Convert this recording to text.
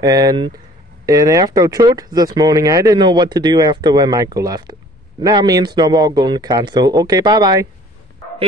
And after church this morning, I didn't know what to do after when Michael left. Now me and Snowball going to concert. Okay, bye-bye. Hey.